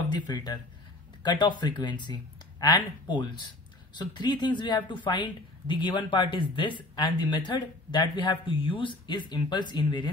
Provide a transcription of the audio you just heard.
Of the filter, cutoff frequency and poles. So three things we have to find. The given part is this, and the method that we have to use is impulse invariance.